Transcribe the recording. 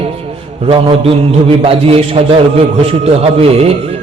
রণদুন্ধুবি বাজিয়ে সদর্বে ঘোষিত হবে।